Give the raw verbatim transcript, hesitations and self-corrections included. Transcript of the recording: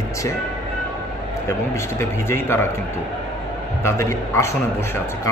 ভিজছে এবং বৃষ্টিতে ভিজেই তারা কিন্তু তাদেরই আসনে বসে আছে।